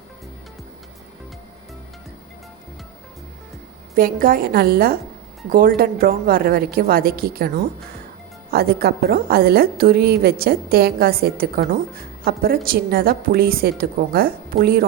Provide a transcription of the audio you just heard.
வெங்காயம் நல்லா golden brown வர்ற வரைக்கும் வதக்கிக்கணும். அதுக்கப்புறம் அதில் துருவி வச்ச தேங்காய் சேர்த்துக்கணும். அப்புறம் சின்னதாக புளி சேர்த்துக்கோங்க. புளி.